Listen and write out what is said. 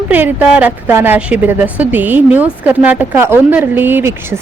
ಪ್ರೇರಿತ ರಕ್ತದಾನ ಶಿಬಿರದ ಸುದ್ದಿ ನ್ಯೂಸ್ ಕರ್ನಾಟಕ 1ರಲ್ಲಿ ವೀಕ್ಷಿಸಿ.